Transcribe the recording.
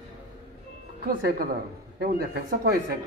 그래서 했거든. 해운대 백석호에서 했거든.